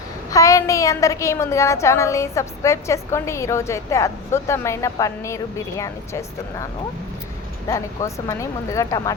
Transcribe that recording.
Hi అండి అందరికీ, ముందుగా నా ఛానల్ని సబ్స్క్రైబ్ చేసుకోండి. ఈరోజు అయితే అద్భుతమైన పన్నీరు బిర్యానీ చేస్తున్నాను. దానికోసమని ముందుగా టమాటా.